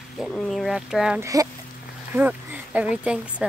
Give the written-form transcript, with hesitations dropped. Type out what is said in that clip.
Getting me wrapped around everything, so.